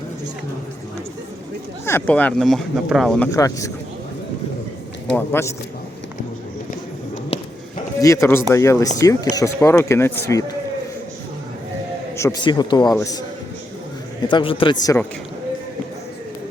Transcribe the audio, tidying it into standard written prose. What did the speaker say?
Повернемо направо на Краківську. От, бачите? Дід роздає листівки, що скоро кінець світу. Щоб всі готувалися. І так вже 30 років.